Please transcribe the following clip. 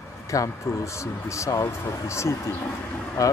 campus in the south of the city.